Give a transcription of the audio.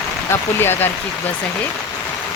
दापोली आगार की एक बस आहे.